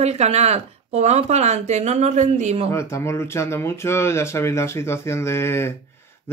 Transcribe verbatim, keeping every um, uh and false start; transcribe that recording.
El canal. Pues vamos para adelante, no nos rendimos. Bueno, estamos luchando mucho, ya sabéis la situación de,